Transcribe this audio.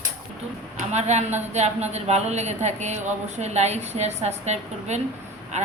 আমার রান্না যদি আপনাদের ভালো লেগে থাকে অবশ্যই like, share, subscribe করবেন। আর